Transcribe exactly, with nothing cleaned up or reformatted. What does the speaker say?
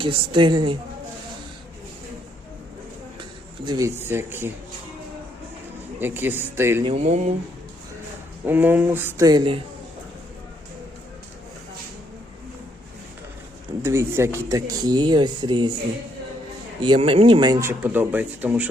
Які стильні. Дивіться, які, які стильні у моєму, у моєму стилі. Дивіться, які такі ось різні. Є, мені менше подобається, тому що.